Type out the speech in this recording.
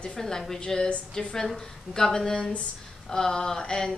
Different languages, different governance, and